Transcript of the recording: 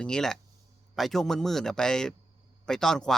อย่างนี้แหละ ไปช่วงมืดๆเนี่ยไปต้อนควาย